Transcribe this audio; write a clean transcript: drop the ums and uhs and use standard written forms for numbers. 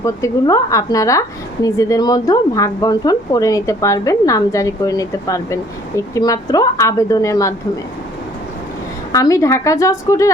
সম্পত্তিগুলো আপনারা নিজেদের মধ্যে ভাগ বন্টন করে নিতে পারবেন, নামজারি করে নিতে পারবেন একটিমাত্র আবেদনের মাধ্যমে। আমি ঢাকা জজ কোর্টের।